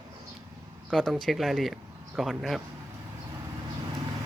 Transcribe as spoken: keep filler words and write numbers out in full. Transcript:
ก็ต้องเช็ครายละเอียดก่อนนะครับ